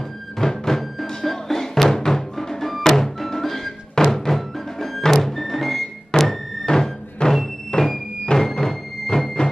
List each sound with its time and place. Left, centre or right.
0.4 s music: centre
7.2 s music: left
8.6 s music: centre